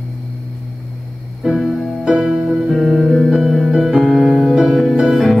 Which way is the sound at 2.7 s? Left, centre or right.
Centre.